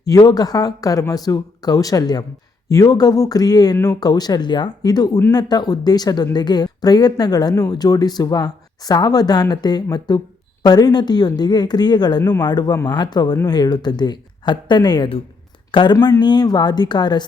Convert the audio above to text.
ಯೋಗ ಕರ್ಮಸು ಕೌಶಲ್ಯಂ. ಯೋಗವು ಕ್ರಿಯೆಯನ್ನು ಕೌಶಲ್ಯ. ಇದು ಉನ್ನತ ಉದ್ದೇಶದೊಂದಿಗೆ ಪ್ರಯತ್ನಗಳನ್ನು ಜೋಡಿಸುವ ಸಾವಧಾನತೆ ಮತ್ತು ಪರಿಣತಿಯೊಂದಿಗೆ ಕ್ರಿಯೆಗಳನ್ನು ಮಾಡುವ ಮಹತ್ವವನ್ನು ಹೇಳುತ್ತದೆ. 10ನೆಯದು, ಕರ್ಮಣ್ಯೇವಾಧಿಕಾರಸ್ತೆ.